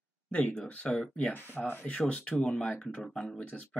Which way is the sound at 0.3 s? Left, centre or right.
Left.